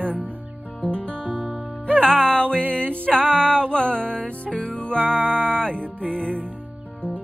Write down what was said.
I wish I was who I appear.